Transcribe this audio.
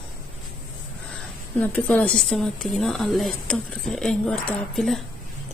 Una piccola sistematina a letto perché è inguardabile.